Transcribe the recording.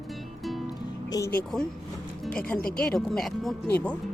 এই দেখুন, এখান থেকে এরকম এক মুঠ নেব।